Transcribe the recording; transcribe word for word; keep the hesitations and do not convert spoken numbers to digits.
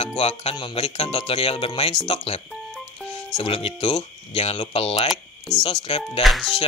Aku akan memberikan tutorial bermain Stock Lab. Sebelum itu, jangan lupa like, subscribe, dan share.